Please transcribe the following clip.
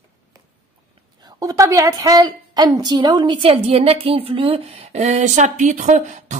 وبطبيعة الحال أمثلة، والمثال ديالنا كاين في le chapitre.